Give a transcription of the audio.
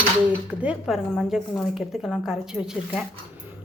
இது இருக்குது பாருங்கள். மஞ்சள் குங்குமம் வைக்கிறதுக்கெல்லாம் கரைச்சி வச்சுருக்கேன்.